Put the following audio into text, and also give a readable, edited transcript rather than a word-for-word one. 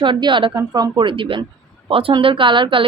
দিয়ে order confirm করে দিবেন। পছন্দের কালার।